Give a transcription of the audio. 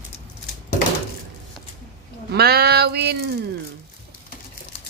มาวิน